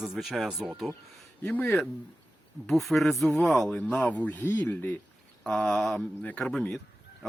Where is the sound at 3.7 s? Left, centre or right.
Left.